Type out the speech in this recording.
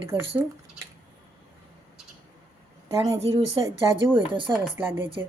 કરશું. ધાણા જીરું જાજુ હોય તો સરસ લાગે છે.